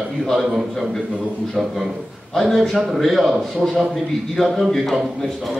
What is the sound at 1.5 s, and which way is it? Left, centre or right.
A man's voice, centre.